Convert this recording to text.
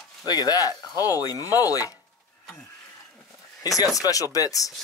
Look at that. Holy moly. He's got special bits.